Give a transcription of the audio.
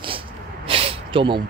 ចូលម៉ោង